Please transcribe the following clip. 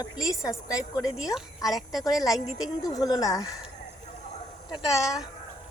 Please subscribe করে দিও, আর একটা করে লাইক দিতে কিন্তু ভুলো না। টাটা।